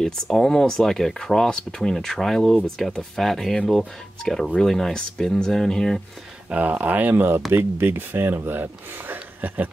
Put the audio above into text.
It's almost like a cross between a trilobe. It's got the fat handle. It's got a really nice spin zone here. I am a big, big fan of that.